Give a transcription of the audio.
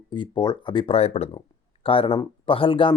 ഇപ്പോൾ അഭിപ്രായപ്പെടുന്നു. കാരണം പഹൽഗാം.